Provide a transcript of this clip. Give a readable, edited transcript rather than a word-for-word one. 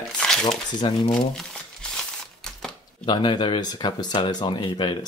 Roxes anymore. I know there is a couple of sellers on eBay that